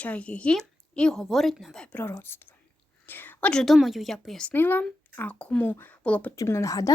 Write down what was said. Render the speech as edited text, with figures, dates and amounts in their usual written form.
Її і говорить нове пророцтво. Отже, думаю, я пояснила, а кому було потрібно нагадати.